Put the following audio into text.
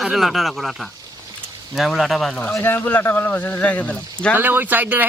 আরে লাটা রাখো, লাটা। জামাইবাবু লাটা ভালো আছে। জামাইবাবু লাটা ভালোবাসে, রেখে দিলাম। তাহলে ওই সাইডে।